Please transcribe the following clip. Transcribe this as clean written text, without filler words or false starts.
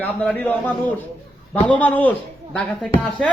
আপনারা নিরহ মানুষ, ভালো মানুষ, ঢাকা থেকে আসে।